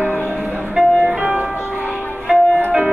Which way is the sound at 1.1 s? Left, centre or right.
Centre.